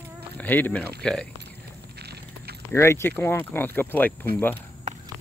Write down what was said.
He'd have been okay. You ready, Kikawan? Come on, let's go play, Pumbaa.